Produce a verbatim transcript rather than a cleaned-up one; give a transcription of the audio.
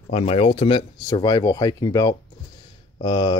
On my ultimate survival hiking belt. Uh,